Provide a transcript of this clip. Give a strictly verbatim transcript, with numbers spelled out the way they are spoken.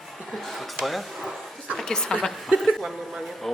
To twoje? Takie same. Normalnie.